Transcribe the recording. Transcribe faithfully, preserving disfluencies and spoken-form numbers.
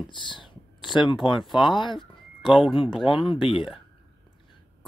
It's seven point five Golden Blonde beer.